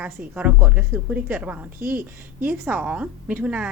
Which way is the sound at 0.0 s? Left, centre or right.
Right.